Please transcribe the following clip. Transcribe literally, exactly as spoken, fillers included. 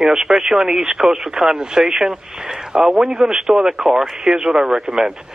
You know, especially on the East Coast with condensation. Uh, when you're gonna store the car, here's what I recommend.